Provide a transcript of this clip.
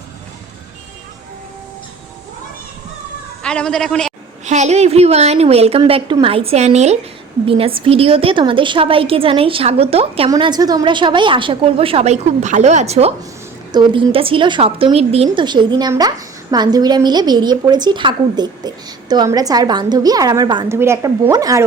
আর আমাদের এখন Hello everyone, welcome back to my channel Bina's ভিডিওতে তোমাদের সবাইকে জানাই স্বাগত। কেমন আছো তোমরা সবাই? আশা করব সবাই খুব ভালো আছো। তো দিনটা ছিল সপ্তমীর দিন, তো সেই দিন আমরা বান্ধবীরা মিলে বেরিয়ে পড়েছি ঠাকুর দেখতে। তো আমরা চার বান্ধবী আর আমার বান্ধবীর একটা বোন আর